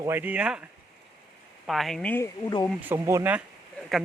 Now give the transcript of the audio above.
วยดีนะฮะ ป่าแห่งนี้อุดมสมบูรณ์นะ กัน